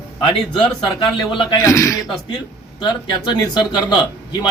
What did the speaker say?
आणि जर सरकार लेवलला काही अडचणी येत असतील तर त्याचं निरसन करणं ही.